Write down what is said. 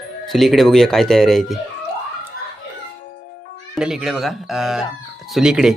चुलीकडे बघूया काय तयारी आहे ती. मंडळी, इकडे बघा, चुलीकडे.